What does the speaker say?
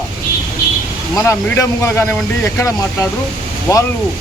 మన మీడియా ముంగల కానివ్వండి, ఎక్కడ మాట్లాడరు వాళ్ళు.